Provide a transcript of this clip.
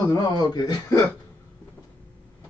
No, okay.